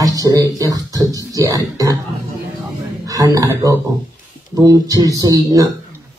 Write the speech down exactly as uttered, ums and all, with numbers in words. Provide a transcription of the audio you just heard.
자신에게 흩어지지 않냐 하나로 뭉칠 수 있는.